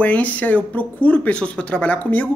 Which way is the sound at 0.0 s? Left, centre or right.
Left.